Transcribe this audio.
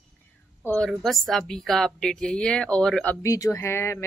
और बस अभी का अपडेट यही है। और अभी जो है।